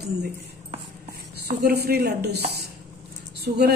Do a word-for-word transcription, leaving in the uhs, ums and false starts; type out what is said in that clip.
Sugar free laddoos. Sugar.